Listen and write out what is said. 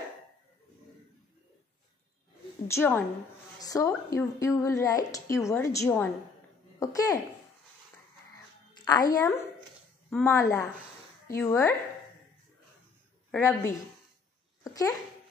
John. So you will write you are John. Okay. I am Mala. You are Rabi. Okay.